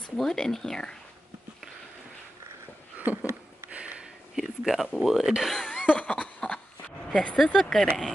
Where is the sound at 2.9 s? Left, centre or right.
Right.